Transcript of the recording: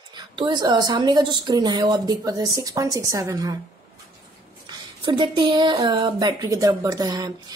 तो इस सामने का जो स्क्रीन है वो आप देख पाते हैं 6.67 है। फिर देखते हैं बैटरी की तरफ बढ़ते हैं।